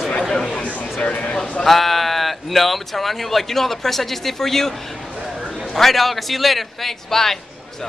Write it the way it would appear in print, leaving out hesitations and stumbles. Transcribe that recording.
On Saturday night? No, I'm gonna turn around here like, you know all the press I just did for you? All right, dog, I'll see you later. Thanks, bye. So.